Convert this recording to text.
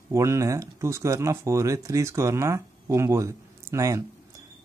1, 2 ஸ்கொயர்னால் 4, 3 ஸ்கொயர்னால் 9, 9.